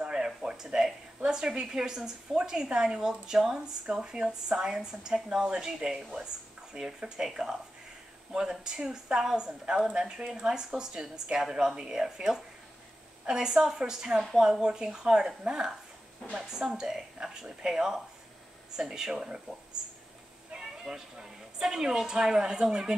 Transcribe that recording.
Airport today, Lester B. Pearson's 14th annual John Scofield Science and Technology Day was cleared for takeoff. More than 2,000 elementary and high school students gathered on the airfield, and they saw firsthand why working hard at math might someday actually pay off. Cindy Sherwin reports. 7-year-old Tyra has only been